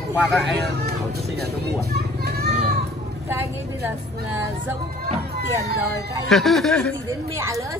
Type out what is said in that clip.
Qua các anh tổ chức sinh nhật cho Bu à? Các anh ấy bây giờ là rỗng tiền rồi, các anh ấy gì đến mẹ nữa.